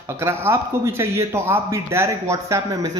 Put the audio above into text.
अगर आपको भी चाहिए तो आप भी डायरेक्ट व्हाट्सएप में मैसेज।